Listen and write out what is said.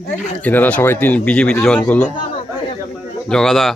এনারা সবাই তিন বিজেপিতে জয়েন করলো। জগাদা।